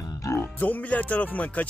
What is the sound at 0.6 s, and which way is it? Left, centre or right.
Speech, left.